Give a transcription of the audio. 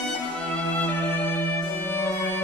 (no speech)